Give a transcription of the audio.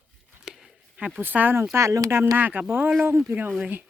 ให้ผู้สาวน้องตาลลงดำนากับบ่ลงพี่น้องเอ้ย